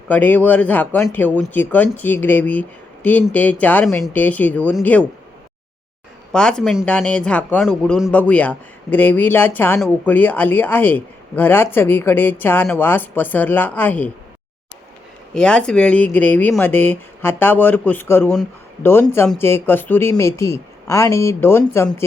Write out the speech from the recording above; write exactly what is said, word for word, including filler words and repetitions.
कडेवर झाकण ठेवून चिकनची ग्रेव्ही तीन ते चार मिनिटे शिजवून घेऊ. पाच मिनिटांनी झाकण उघडून बघूया. ग्रेव्हीला छान उकळी आली आहे. घरात सगळीकडे छान वास पसरला आहे. याच वेळी ग्रेव्हीमध्ये हातावर कुस्करून दोन चमचे कस्तुरी मेथी आणि दोन चमचे.